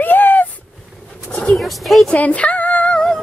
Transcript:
He is! Peyton's home!